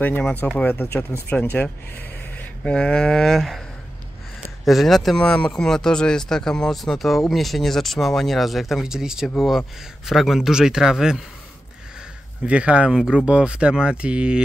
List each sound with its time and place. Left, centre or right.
0.4 s speech: left
2.6 s a sound: left
3.3 s speech: centre
4.6 s speech: centre
5.1 s speech: centre
8.8 s a man's voice: centre
12.4 s speech: right
12.9 s speech: centre